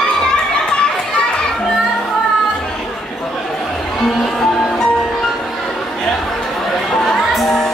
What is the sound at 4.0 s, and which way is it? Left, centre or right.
Music, centre.